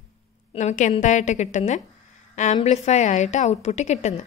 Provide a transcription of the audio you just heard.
നമുക്ക് എന്തായിട്ട് കിട്ടുന്നത്? ആംപ്ലിഫൈ ആയിട്ട് ഔട്ട്പുട്ട് കിട്ടുന്നത്.